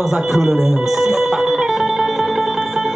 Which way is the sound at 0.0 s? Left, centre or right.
Centre.